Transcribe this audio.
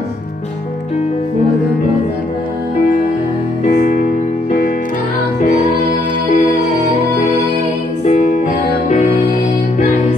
For the both of us. I'll face that wind by your